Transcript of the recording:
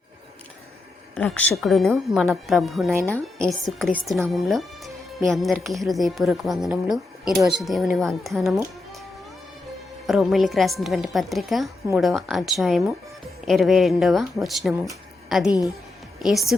రక్షకుడును మన ప్రభునైన యేసుక్రీస్తు నామంలో మీ అందరికీ హృదయపూర్వక వందనములు. ఈరోజు దేవుని వాగ్దానము రోమీయులకు రాసినటువంటి పత్రిక 3వ అధ్యాయము 22వ వచనము. అది యేసు.